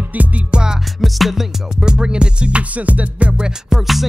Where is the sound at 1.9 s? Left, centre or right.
Right.